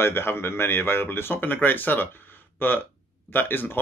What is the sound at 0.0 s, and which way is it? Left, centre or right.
Speech, left.